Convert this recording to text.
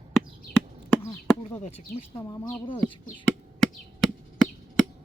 Aha, burada da çıkmış. Tamam. Aha, burada da çıkmış.